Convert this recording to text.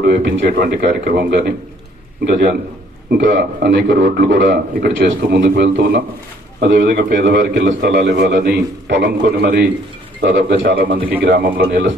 వేపించేటువంటి కార్యక్రమం కానీ ఇంకా అనేక రోడ్లు కూడా ఇక్కడ చేస్తూ ముందుకు వెళ్తూ ఉన్నాం. అదేవిధంగా పేదవారికి ఇళ్ల స్థలాలు ఇవ్వాలని పొలం కొని మరీ దాదాపుగా చాలా మందికి గ్రామంలో ఇళ్ల